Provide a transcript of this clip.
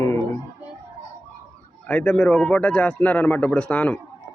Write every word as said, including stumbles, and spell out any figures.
అయితే మీరు ఒక పూట చేస్తున్నారనమాట ఇప్పుడు స్నానం.